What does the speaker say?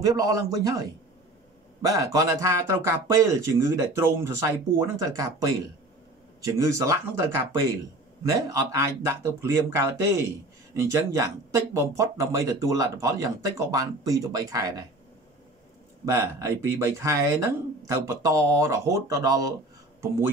ភាពល្អឡើងវិញហើយ។ បាទ គ្រាន់តែថាត្រូវការពេល ជំងឺដែលទ្រោមសរសៃពួរហ្នឹងត្រូវការពេល ជំងឺសន្លាក់ហ្នឹងត្រូវការពេលណា អត់អាចដាក់ទៅភ្លាមកើតទេ។ អញ្ចឹងយ៉ាងតិចបំផុតដើម្បីទទួលលទ្ធផលយ៉ាងតិចក៏បាន2ទៅ3ខែដែរ។ បាទ ហើយ2 3ខែហ្នឹងត្រូវបន្តរហូតដល់6